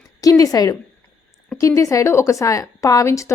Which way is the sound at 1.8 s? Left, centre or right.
Left.